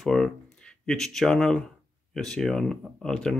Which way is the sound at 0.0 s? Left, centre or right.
Centre.